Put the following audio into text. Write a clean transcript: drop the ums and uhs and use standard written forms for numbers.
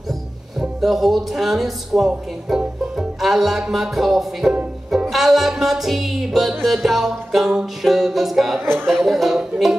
The whole town is squawking. I like my coffee, I like my tea, but the doggone sugar's got the better of me.